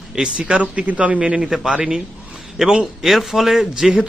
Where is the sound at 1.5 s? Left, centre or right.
Centre.